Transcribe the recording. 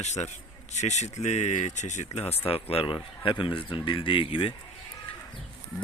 Arkadaşlar, çeşitli çeşitli hastalıklar var. Hepimizin bildiği gibi.